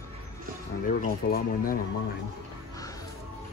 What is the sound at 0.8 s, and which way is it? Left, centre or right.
Speech, left.